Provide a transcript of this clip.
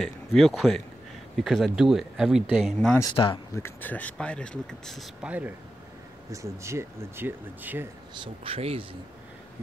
Real quick, because I do it every day, non-stop. Look at the spiders, look at the spider. It's legit, legit, legit. So crazy.